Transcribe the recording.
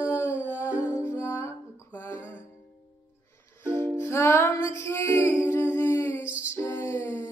Love I've acquired. Found the key to these chains.